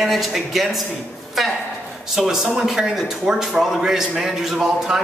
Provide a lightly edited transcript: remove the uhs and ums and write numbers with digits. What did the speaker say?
Manage against me. Fact. So as someone carrying the torch for all the greatest managers of all time,